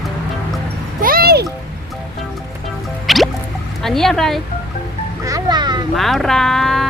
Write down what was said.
เฮ้ย อันนี้อะไร มาลา มารา